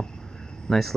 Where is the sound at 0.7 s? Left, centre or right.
Centre.